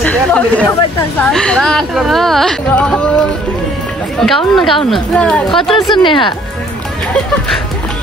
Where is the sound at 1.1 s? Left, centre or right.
Centre.